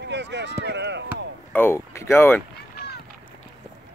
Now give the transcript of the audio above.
You guys gotta spread out. Oh, keep going.